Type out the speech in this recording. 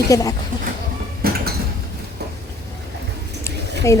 দেখো, এই।